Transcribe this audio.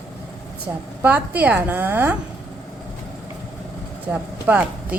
ചപ്പാത്തിയാണ്. ചപ്പാത്തി.